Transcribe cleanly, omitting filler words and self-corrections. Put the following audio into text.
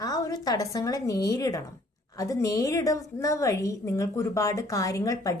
ആ ഒരു തടസ്സങ്ങളെ നേരിടണം. അത് നേരിടുന്ന വഴി നിങ്ങൾക്ക് ഒരുപാട് കാര്യങ്ങൾ.